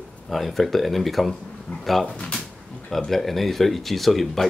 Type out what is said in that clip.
Infected and then become dark, black, and then it's very itchy, so he bite.